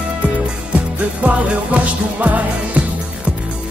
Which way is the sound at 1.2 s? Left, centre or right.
Right.